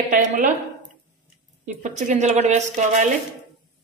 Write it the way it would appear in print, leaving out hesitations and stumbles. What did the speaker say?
టైంలో ఈ పుచ్చగింజలు కూడా వేసుకోవాలి.